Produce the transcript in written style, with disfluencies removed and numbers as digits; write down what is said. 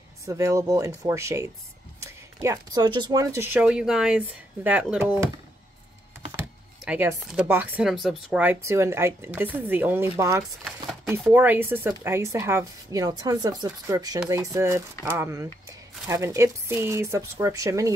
It's available in 4 shades. Yeah, so I just wanted to show you guys that little, I guess, the box that I'm subscribed to. And this is the only box. Before I used to have, you know, tons of subscriptions. I used to have an Ipsy subscription many